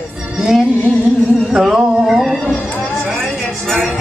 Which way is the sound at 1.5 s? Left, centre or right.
Centre.